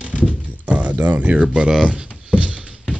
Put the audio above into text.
Down here, but.